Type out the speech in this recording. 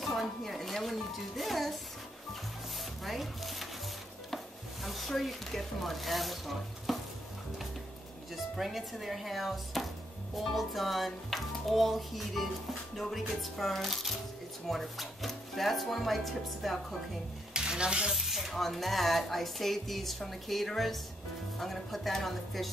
On here, and then when you do this, right, I'm sure you could get them on Amazon. You just bring it to their house, all done, all heated, nobody gets burned. It's wonderful. That's one of my tips about cooking, and I'm going to put on that, I saved these from the caterers. I'm going to put that on the fish.